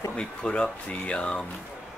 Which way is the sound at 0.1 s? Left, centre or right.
Centre.